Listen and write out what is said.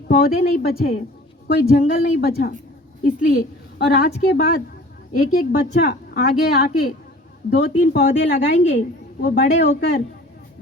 पौधे नहीं बचे, कोई जंगल नहीं बचा। इसलिए और आज के बाद एक एक बच्चा आगे आके 2-3 पौधे लगाएंगे, वो बड़े होकर।